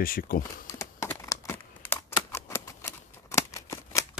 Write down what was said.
씻고.